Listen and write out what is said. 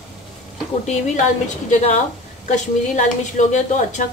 कुटी हुई लाल मिर्च की जगह आप कश्मीरी लाल मिर्च लोगे तो अच्छा।